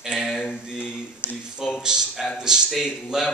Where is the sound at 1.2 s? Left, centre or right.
Left.